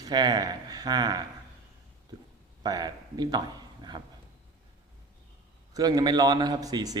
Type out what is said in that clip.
แค่ 5.8 นิดหน่อยนะครับ เครื่องยังไม่ร้อนนะครับ 40